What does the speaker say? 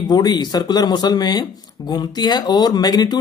Body circular motion में घूमती है और मैग्नीट्यूड।